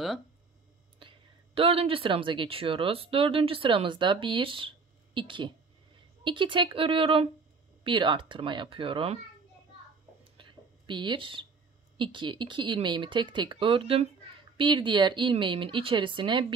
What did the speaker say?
Dördüncü sıramıza geçiyoruz. Dördüncü sıramızda 1, 2. 2 tek örüyorum. Bir arttırma yapıyorum. 1, 2. 2 ilmeğimi tek tek ördüm. Bir diğer ilmeğimin içerisine.